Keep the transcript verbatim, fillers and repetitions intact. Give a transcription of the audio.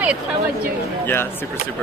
How about you? Yeah, super, super.